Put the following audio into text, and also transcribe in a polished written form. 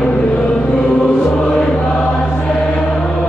Được cứu rỗi và sẽ.